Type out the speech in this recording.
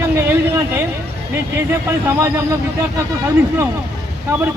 ఏ విధంగా అంటే మేము చేసే పని సమాజంలో విద్యార్థులకు చదివిస్తున్నాము కాబట్టి.